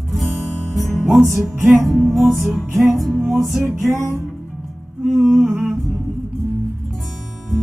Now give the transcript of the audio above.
Once again, once again, once again. Mm-hmm.